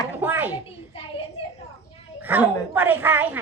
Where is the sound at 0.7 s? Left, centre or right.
Centre.